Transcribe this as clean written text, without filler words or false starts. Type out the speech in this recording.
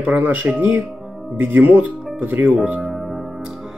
Про наши дни «Бегемот Патриот».